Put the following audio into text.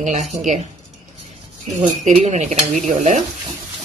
இங்கே உங்களுக்கு தெரியும்னு நினைக்கிறேன் வீடியோவில்.